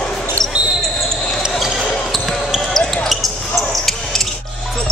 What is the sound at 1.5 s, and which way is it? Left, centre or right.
Basketball bounce, centre.